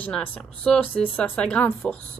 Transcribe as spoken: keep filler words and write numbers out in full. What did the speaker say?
Ça, c'est sa, sa grande force.